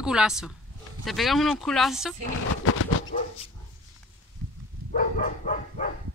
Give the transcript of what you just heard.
Culazo. ¿Te pegas unos culazos? Sí.